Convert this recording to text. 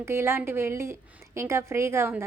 ఇంకా ఇలాంటివి వెళ్ళి ఇంకా ఫ్రీగా ఉంది.